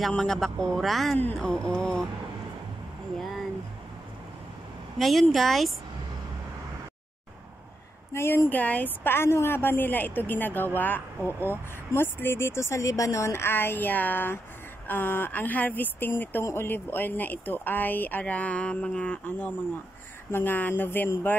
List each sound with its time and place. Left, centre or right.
0.1 s speech: centre
3.2 s a sound: centre
4.9 s speech: centre
8.1 s speech: left
8.5 s a woman's voice: left